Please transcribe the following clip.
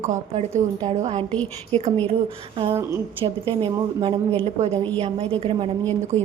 కోప్పడుతూ ఉంటాడు. ఆంటీ, ఇక మీరు చెబితే మనం వెళ్ళిపోదాం. ఈ అమ్మాయి దగ్గర మనం ఎందుకు?